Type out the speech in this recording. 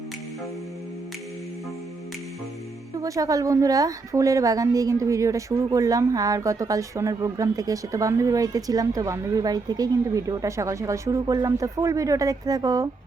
শুভ সকাল বন্ধুরা, ফুলের বাগান দিয়ে কিন্তু ভিডিওটা শুরু করলাম। আর গতকাল সোনার প্রোগ্রাম থেকে এসে তো বান্ধবীর বাড়িতে ছিলাম, তো বান্ধবীর বাড়ি থেকেই কিন্তু ভিডিওটা সকাল সকাল শুরু করলাম। তো ফুল ভিডিওটা দেখতে থাকো।